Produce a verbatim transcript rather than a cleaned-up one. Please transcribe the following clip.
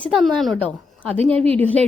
തന്നതാണ് കേട്ടോ. അത് ഞാൻ വീഡിയോയിൽ.